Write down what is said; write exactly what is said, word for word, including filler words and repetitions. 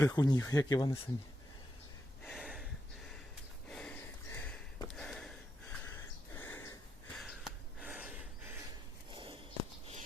Брехунів, як і вони самі.